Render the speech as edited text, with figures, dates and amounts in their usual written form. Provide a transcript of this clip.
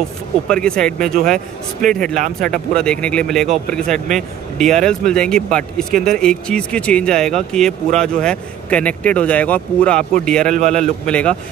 ऊपर की साइड में जो है split headlamp setup पूरा देखने के लिए मिलेगा। ऊपर की साइड में DRLs मिल जाएंगी, बट इसके अंदर एक चीज़ की चेंज आएगा कि ये पूरा जो है कनेक्टेड हो जाएगा और पूरा आपको DRL वाला लुक मिलेगा।